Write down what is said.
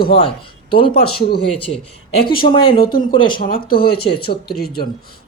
হওয়ায় তোলপাড় শুরু হয়েছে। একই সময়ে নতুন করে শনাক্ত হয়েছে 36 জন।